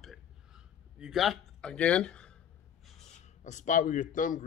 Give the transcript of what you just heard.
You got, again, a spot where your thumb